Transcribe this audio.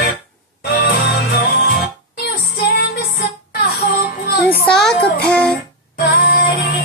You stand beside hope. Psychopath.